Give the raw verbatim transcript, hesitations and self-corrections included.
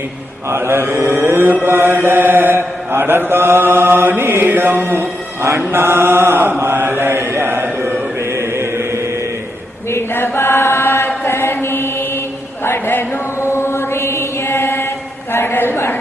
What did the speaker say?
அழகு பட அடர்தானிடம் அண்ணாமலையதுவே. விடவாக்கனி படனூறிய கடல்.